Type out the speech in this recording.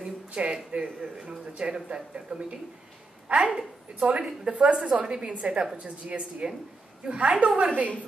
New chair, the chair of that committee. And it's already, the first has already been set up, which is GSTN. You hand over the